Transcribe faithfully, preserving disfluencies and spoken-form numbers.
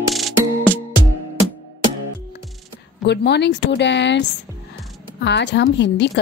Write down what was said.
Good morning students, आज हम हिंदी।